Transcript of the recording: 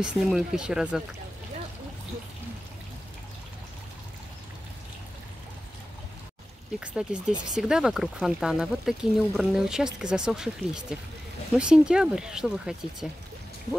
Сниму их еще разок. И, кстати, здесь всегда вокруг фонтана вот такие неубранные участки засохших листьев. Ну, сентябрь, что вы хотите? Вот.